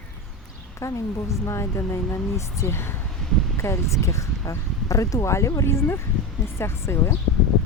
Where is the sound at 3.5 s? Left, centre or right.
Left.